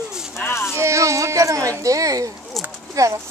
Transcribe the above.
Dude, look at him right there. You got a